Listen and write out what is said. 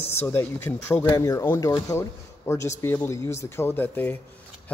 So that you can program your own door code or just be able to use the code that they